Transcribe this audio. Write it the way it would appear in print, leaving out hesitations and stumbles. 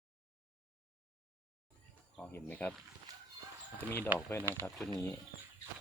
มองเห็นไหมครับ มันจะมีดอกด้วยนะครับชุดนี้